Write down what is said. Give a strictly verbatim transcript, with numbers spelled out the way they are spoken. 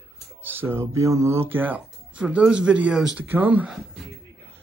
So be on the lookout for those videos to come.